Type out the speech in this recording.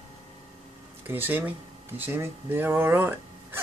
Can you see me? Can you see me? Yeah, alright.